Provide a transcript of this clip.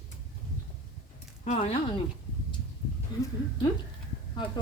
ห่อยังอันนี้ ห่อ